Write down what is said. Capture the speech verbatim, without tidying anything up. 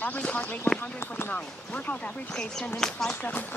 Average heart rate one hundred twenty-nine. Workout average pace ten minutes five seconds.